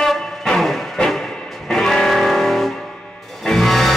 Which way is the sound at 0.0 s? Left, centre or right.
Centre.